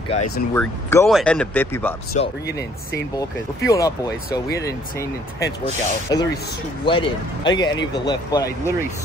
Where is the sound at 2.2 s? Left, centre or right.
Left.